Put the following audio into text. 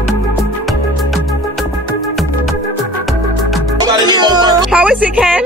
How is it, Ken?